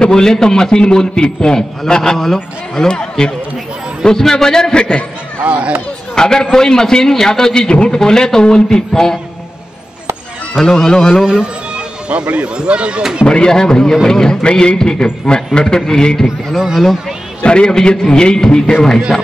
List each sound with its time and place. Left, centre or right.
0.0 s a man's voice: centre
5.4 s speech: right
6.1 s a man's voice: centre
10.6 s a man's voice: centre
11.2 s a sound: right
12.3 s speech: right
13.2 s a man's voice: left
16.5 s speech: centre
17.4 s a man's voice: left